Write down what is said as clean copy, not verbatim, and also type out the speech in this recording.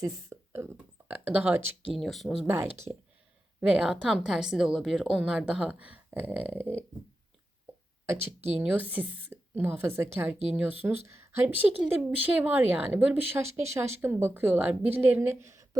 Siz daha açık giyiniyorsunuz belki. Veya tam tersi de olabilir. Onlar daha açık giyiniyor, siz muhafazakar giyiniyorsunuz. Hani bir şekilde bir şey var yani. Böyle bir şaşkın şaşkın bakıyorlar. Birilerini.